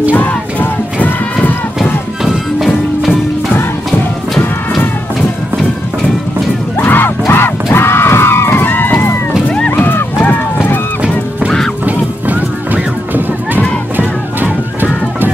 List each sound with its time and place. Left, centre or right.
0.1 s music: left
1.0 s a sound: left
2.6 s music: centre
6.8 s music: left
9.7 s run: left
11.0 s music: centre
11.8 s music: right